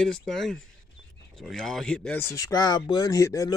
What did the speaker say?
This thing. So y'all hit that subscribe button, hit that.